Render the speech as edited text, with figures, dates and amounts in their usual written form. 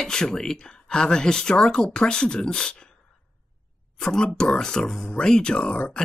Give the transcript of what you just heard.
Actually have a historical precedence from the birth of radar.